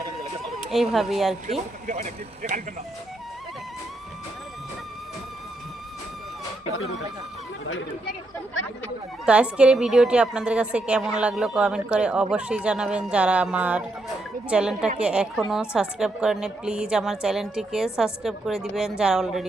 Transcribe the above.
এইভাবেই আর কি। তো আজকের এই ভিডিওটি আপনাদের কাছে কেমন লাগলো কমেন্ট করে অবশ্যই জানাবেন। যারা আমার চ্যানেলটাকে এখনও সাবস্ক্রাইব করেনি প্লিজ আমার চ্যানেলটিকে সাবস্ক্রাইব করে দিবেন। যারা অলরেডি